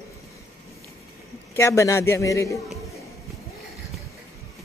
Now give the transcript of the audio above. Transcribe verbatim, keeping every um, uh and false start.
क्या बना दिया मेरे लिए?